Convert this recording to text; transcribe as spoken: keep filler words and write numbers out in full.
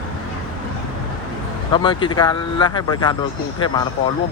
ดำเนินกิจการและให้บริการโดยกรุงเทพมหานครร่วม